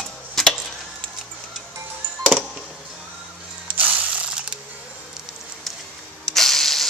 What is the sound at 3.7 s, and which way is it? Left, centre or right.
Ratchet, right.